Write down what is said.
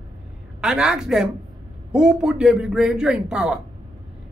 And ask them who put David Granger in power.